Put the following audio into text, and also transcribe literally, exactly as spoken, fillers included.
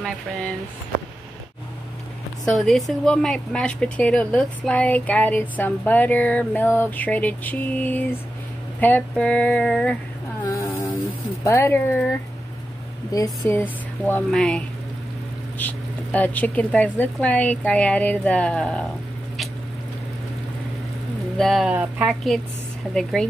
My friends. So this is what my mashed potato looks like. I added some butter, milk, shredded cheese, pepper, um, butter. This is what my uh, chicken thighs look like. I added the, the packets, the gravy.